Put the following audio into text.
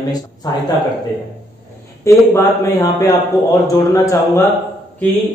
में सहायता करते हैं। एक बात मैं यहाँ पे आपको और जोड़ना चाहूंगा कि।